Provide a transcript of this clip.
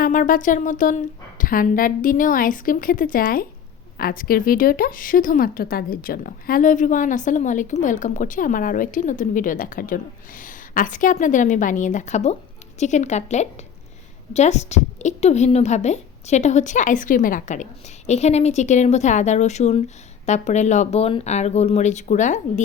আমার বাচ্চার মতন ঠান্ডার দিনেও আইসক্রিম খেতে চায়, আজকের ভিডিওটা শুধুমাত্র তাদের জন্য। হ্যালো এভরিওয়ান, আসসালামু আলাইকুম। Welcome করছি আমার আরও একটি নতুন ভিডিও দেখার জন্য। আজকে আপনাদের আমি বানিয়ে দেখাবো chicken cutlet, just একটু ভিন্নভাবে, সেটা হচ্ছে আইসক্রিমের আকারে। এখানে আমি চিকেনের মধ্যে আদা রসুন, তারপরে লবণ আর গোলমরিচ গুঁড়া দিয়ে।